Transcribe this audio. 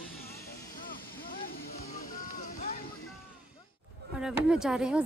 और अभी मैं जा रही हूँ।